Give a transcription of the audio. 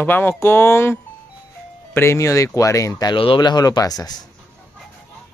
Nos vamos con premio de 40. ¿Lo doblas o lo pasas?